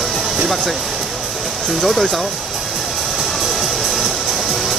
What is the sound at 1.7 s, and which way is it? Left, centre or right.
Speech, centre.